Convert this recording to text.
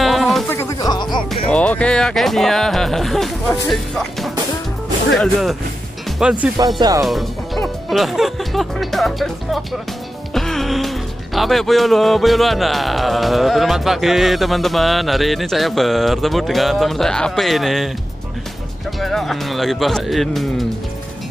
哦，这个， Oke ya, 给你啊。 Aduh，乱七八糟。阿伯不要乱，不要乱了。Selamat pagi teman-teman. Hari ini saya bertemu dengan teman saya Ape ini. Lagi bawain.